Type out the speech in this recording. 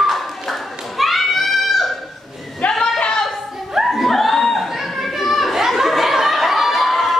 Denmark House!